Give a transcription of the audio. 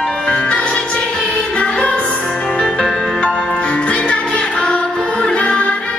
Na życie i na los, gdy takie okulary.